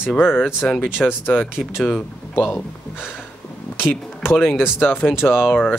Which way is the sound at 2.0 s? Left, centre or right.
Left.